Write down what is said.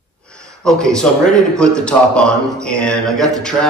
Okay, so I'm ready to put the top on, and I got the trash.